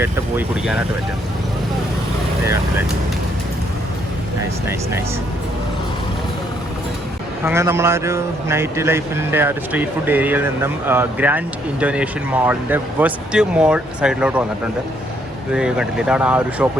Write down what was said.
ആയിട്ട് പോയി കുടിക്കാനായിട്ട് പറ്റും. കണ്ടില്ലേ? Nice nice nice. അങ്ങനെ നമ്മളാ ഒരു നൈറ്റ് ലൈഫിന്റെ ആ ഒരു സ്ട്രീറ്റ് ഫുഡ് ഏരിയയിൽ നിന്നും ഗ്രാൻഡ് ഇന്തോനേഷ്യൻ മാളിന്റെ വെസ്റ്റ് മോൾ സൈഡിലോട്ട് വന്നിട്ടുണ്ട്. ഇത് കണ്ടില്ലേ, ഇതാണ് ആ ഒരു ഷോപ്പ്.